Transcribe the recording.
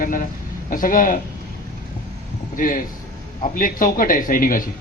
करणार. आणि सगळं म्हणजे आपली एक चौकट आहे सैनिकाची.